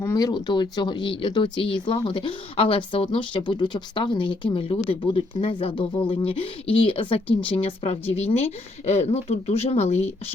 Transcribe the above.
Миру, до цієї злагоди, але все одно ще будуть обставини, якими люди будуть незадоволені. І закінчення справді війни, ну, тут дуже малий.